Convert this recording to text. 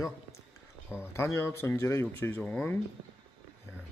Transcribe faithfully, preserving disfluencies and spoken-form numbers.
어, 단엽 성질의 육지 좋은. 예,